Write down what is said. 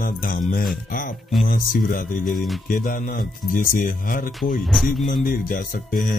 धाम है। आप महाशिवरात्रि के दिन केदारनाथ जैसे हर कोई शिव मंदिर जा सकते हैं।